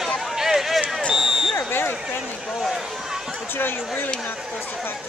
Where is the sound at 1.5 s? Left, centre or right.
Left.